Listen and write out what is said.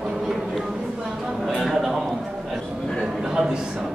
Bayanlar daha mantıklı. Daha dışsal.